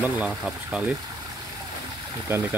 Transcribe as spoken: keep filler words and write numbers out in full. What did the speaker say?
Lahap sekali ikan-ikan.